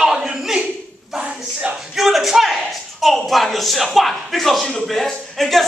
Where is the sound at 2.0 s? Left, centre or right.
Centre.